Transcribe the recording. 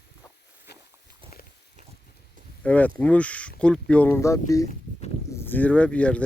Evet, Muş Kulp yolunda bir zirve bir yerde.